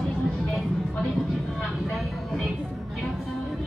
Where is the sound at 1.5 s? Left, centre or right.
Centre.